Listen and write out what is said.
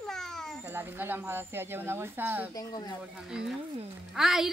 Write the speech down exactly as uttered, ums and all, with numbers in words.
Que la vino la vamos a dar, si lleva una bolsa, sí tengo una bolsa negra. Mm. Ah, ahí.